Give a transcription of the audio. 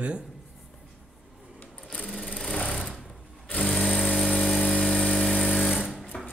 இது.